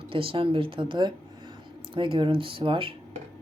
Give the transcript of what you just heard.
Muhteşem bir tadı ve görüntüsü var.